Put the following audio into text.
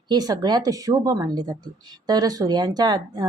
हे सगळ्यात शुभ मानले जाते. तर सूर्यांच्या.